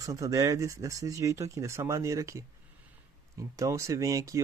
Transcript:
Santander é desse jeito aqui, dessa maneira aqui. Então você vem aqui,